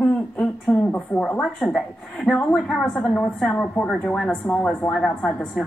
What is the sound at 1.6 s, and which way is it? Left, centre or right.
A woman's voice, centre.